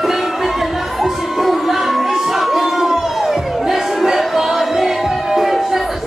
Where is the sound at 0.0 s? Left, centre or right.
Centre.